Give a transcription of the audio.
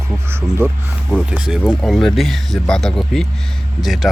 খুব সুন্দর গ্রোথ হয়েছে। এবং অলরেডি যে বাঁধাকপি যেটা